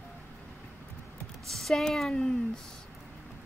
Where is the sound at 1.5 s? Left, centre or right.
Centre.